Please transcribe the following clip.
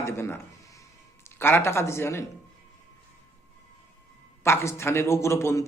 দেবে না। কারা টাকা দিছে জানেন? পাকিস্তানের উগ্রপন্থী।